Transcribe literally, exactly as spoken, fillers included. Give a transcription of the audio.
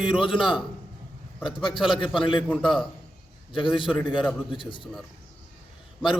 ఈ రోజున ప్రతిపక్షాలకే పని లేకుండా జగదీశ్వర్ రెడ్డి గారు అభివృద్ధి చేస్తున్నారు. మరి.